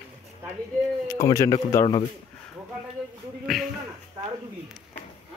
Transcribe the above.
কম্বিনেশনটা খুব দারুণ হবে।